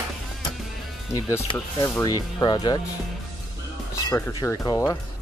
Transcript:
Need this for every project. Sprecher Cherry Cola.